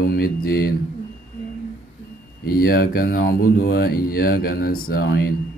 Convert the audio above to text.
Yaumiddin. Iyyaka na'budu wa iyyaka nasta'in.